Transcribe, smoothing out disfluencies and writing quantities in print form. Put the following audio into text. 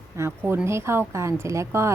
คนให้เข้ากันเสร็จแล้วก็